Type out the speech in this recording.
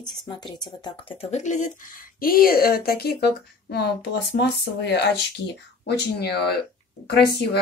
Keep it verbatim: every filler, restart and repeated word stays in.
Смотрите, вот так вот это выглядит. И э, такие как э, пластмассовые очки. Очень э, красивые.